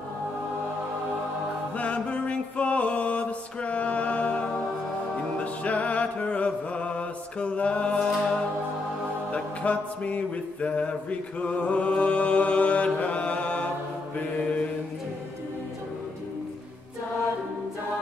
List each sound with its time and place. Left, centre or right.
1.8 s music: left
9.3 s music: left
14.1 s mantra: centre